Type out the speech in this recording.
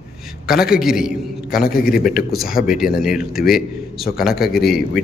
ಕನಕಗಿರಿ ಬೆಟ್ಟಕ್ಕೂ ಸಹ ಭೇಟಿಯನ್ನು ನೀಡಿರ್ತೀವಿ. ಸೊ ಕನಕಗಿರಿ.